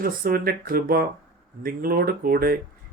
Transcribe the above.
ക്രിസ്തുവിന്റെ കൃപ നിങ്ങളോട് കൂടെ.